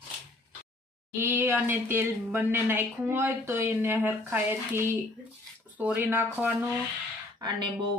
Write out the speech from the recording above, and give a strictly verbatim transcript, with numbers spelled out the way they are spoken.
ઘી અને તેલ બંને નાખ્યું હોય તો એને હરખાએથી સોરી નાખવાનું અને બહુ.